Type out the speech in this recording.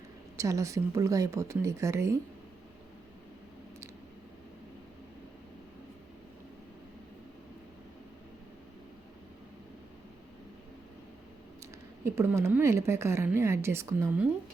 చాలా సింపుల్గా అయిపోతుంది ఈ కర్రీ. ఇప్పుడు మనం ఎల్లిపాయ కారాన్ని యాడ్ చేసుకుందాము.